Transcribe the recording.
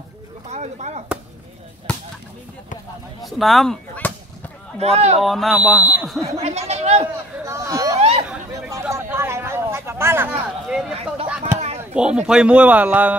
ស្ដាំបត់ល្អណាស់បាទ។ ពក21បាទឡើង។